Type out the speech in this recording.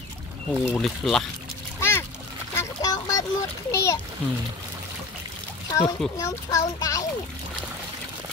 អូនេះខ្លះ បាទមកចង់បើកមួតគ្នាខ្ញុំឆោនដៃ។